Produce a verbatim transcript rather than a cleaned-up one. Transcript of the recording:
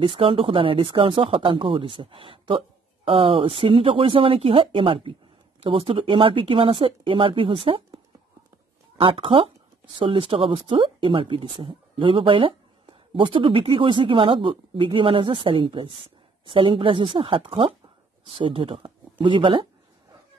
ডিছকাউণ্টটো সোধা নাই, ডিছকাউণ্টৰ শতাংশ সুধিছে। তো চিহ্নিত কৰিছে মানে কি হয়? M R P. তো বস্তুটো M R P কিমান আছে? M R P হৈছে আঠশ চল্লিছ টকা বস্তুৰ M R P দিছে। ধৰিব পাৰিলে? বস্তুটো বিক্ৰী কৰিছে কিমানত? বিক্ৰী মানে হৈছে selling price. Selling price হৈছে সাতশ চৈধ্য টকা। বুজি পালে?